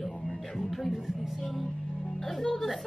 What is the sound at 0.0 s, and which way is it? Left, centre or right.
Music, centre.